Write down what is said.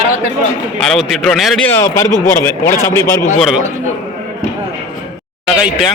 68 ரூபா. நேரடியாக பருப்புக்கு போகிறது, உடச்சு அப்படியே பருப்புக்கு போகிறது. தேங்காய்.